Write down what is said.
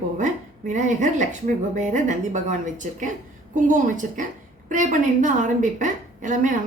போவேன். விநாயகர், லக்ஷ்மி குபேரர், நந்தி பகவான் வச்சுருக்கேன். குங்குமம் வச்சுருக்கேன். ப்ரே பண்ணிட்டு தான் ஆரம்பிப்பேன். எல்லாமே.